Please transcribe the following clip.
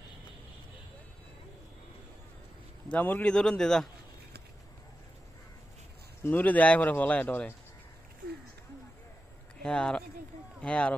যা মুরগি ধরুন দে, যা নুরে দে, আয় পরে ফলায় ডরে। হ্যাঁ আর।